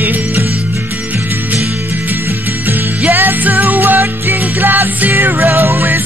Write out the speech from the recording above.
Yes, a working class hero is.